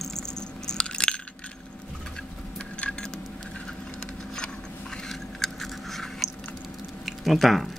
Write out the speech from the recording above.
ボタン。